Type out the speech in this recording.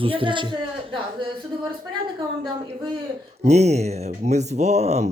Зустрічі. Я зараз да, судового розпорядника вам дам, і ви. Ні, ми з вами.